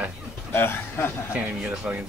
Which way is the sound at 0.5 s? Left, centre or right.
Left.